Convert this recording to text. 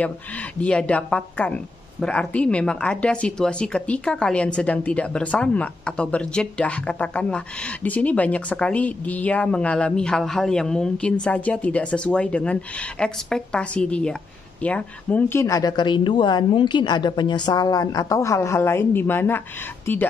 dia dapatkan. Berarti memang ada situasi ketika kalian sedang tidak bersama atau berjedah, katakanlah. Di sini banyak sekali dia mengalami hal-hal yang mungkin saja tidak sesuai dengan ekspektasi dia. Ya, mungkin ada kerinduan, mungkin ada penyesalan atau hal-hal lain di mana tidak.